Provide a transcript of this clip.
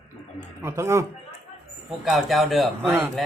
เอาทั้งเอา ผู้เก่าเจ้าเดิมมาอีกแล้